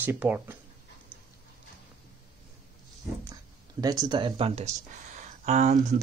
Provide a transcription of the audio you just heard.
Port. That's the advantage. And